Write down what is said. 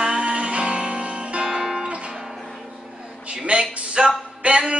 She makes up in